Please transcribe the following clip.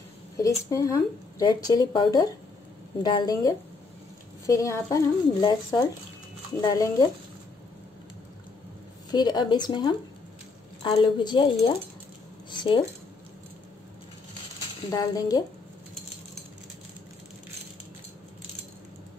फिर इसमें हम red chilli powder डाल देंगे। फिर यहाँ पर हम ब्लैक सॉल्ट डालेंगे। फिर अब इसमें हम आलू भुजिया या सेव डाल देंगे।